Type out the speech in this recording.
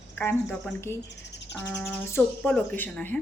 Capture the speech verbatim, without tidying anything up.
काय म्हणतो आपण की अं, सोपं लोकेशन आहे.